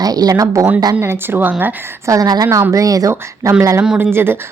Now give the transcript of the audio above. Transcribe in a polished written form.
இல்லைன்னா போண்டான்னு நினச்சிருவாங்க. ஸோ அதனால் நாமளும் ஏதோ நம்மளால் முடிஞ்சது.